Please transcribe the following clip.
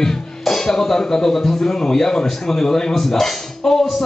行ったことあるかどうか尋ねるのも野暮な質問でございますが、大阪。